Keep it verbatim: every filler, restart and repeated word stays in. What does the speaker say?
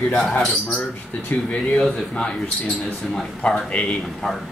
Figured out how to merge the two videos. If not, you're seeing this in like part A and part